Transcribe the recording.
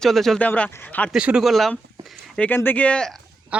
চলতে চলতে আমরা হাঁটতে শুরু করলাম। এখান থেকে।